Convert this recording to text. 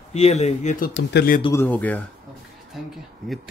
ये ले, ये तो तुम तेरे लिए दूध हो गया। Okay, thank you. ये।